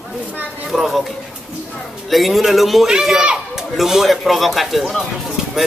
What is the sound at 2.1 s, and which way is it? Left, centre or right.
Speech, centre.